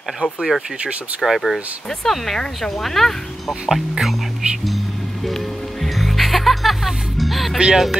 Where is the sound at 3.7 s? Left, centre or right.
Centre.